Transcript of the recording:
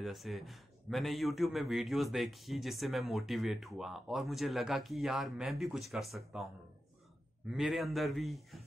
जैसे मैंने YouTube में वीडियोस देखी जिससे मैं मोटिवेट हुआ और मुझे लगा कि यार मैं भी कुछ कर सकता हूँ, मेरे अंदर भी।